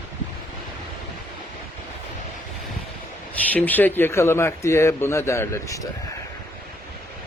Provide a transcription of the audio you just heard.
Şimşek yakalamak diye buna derler işte.